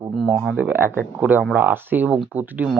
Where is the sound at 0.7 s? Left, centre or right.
Right.